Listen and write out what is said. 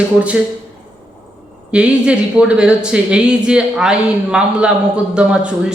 করছে। এই যে রিপোর্ট বেরোচ্ছে, এই যে আইন মামলা মোকদ্দমা চলছে।